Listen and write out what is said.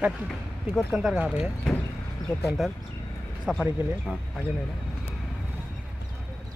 Ticket counter कहाँ पे है? Ticket counter safari के लिए? हाँ। आगे में ना।